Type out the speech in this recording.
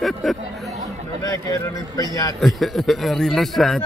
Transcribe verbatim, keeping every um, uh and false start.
Non è che erano impegnati. Rilassati.